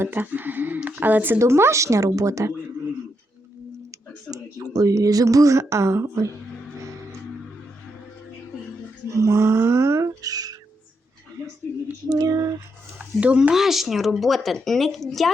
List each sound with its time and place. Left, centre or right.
0.0 s speech: right
1.4 s speech: right
4.3 s speech: right
9.0 s speech: right
10.2 s speech: right
12.0 s speech: right
13.1 s speech: right
13.5 s a woman's voice: centre